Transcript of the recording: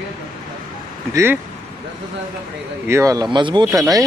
जी, ये वाला मजबूत है ना ये?